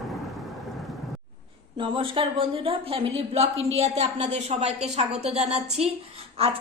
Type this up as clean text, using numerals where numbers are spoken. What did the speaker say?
নমস্কার বন্ধুরা, family blog ইন্ডিয়াতে আপনাদের সবাইকে স্বাগত জানাচ্ছি। আজ।